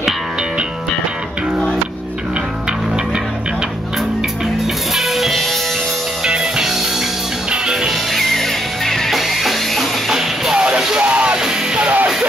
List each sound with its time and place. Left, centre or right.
4.9 s music: centre
6.2 s music: centre
7.9 s music: centre; by 11.3 s right
11.3 s music: centre
11.8 s music: right